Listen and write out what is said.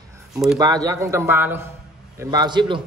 13 giá cũng 130 luôn, em bao ship luôn.